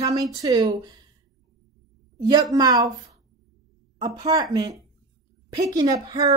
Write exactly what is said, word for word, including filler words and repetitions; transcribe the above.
Coming to Yukmouth apartment, picking up her.